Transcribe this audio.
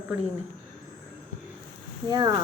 அப்படின்னு. ஏன்?